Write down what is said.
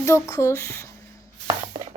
9.